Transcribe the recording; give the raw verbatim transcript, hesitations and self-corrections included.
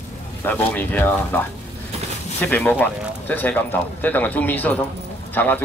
来无物件，来，这边无看，这青甘头，这当个煮米色汤，葱仔煮。